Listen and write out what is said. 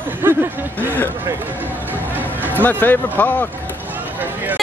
It's my favorite park.